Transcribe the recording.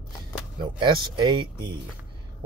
No, SAE.